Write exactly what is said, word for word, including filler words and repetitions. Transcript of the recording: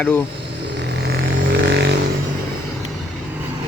ดู